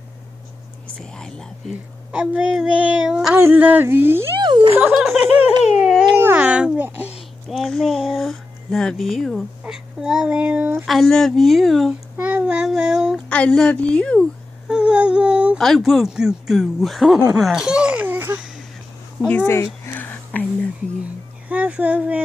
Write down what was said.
You say, I love you. I love you. Love you. Love you. I love you. I love you. I love you too. You say, I love you.